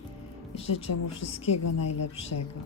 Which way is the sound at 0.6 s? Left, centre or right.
Left.